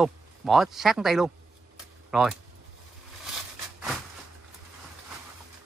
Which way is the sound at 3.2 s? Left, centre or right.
Centre.